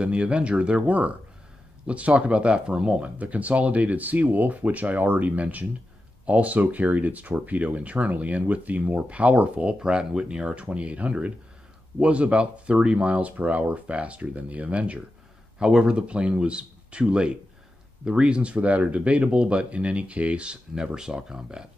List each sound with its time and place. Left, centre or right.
0.0 s speech: right
3.2 s speech: right; by 21.6 s centre